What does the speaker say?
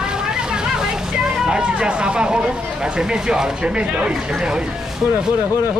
来，一只300块，来前面就好了，前面可以，前面而已。好了，好了，好了。